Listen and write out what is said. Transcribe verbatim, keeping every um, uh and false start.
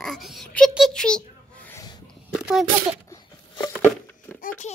Trick or treat. My bucket. Okay.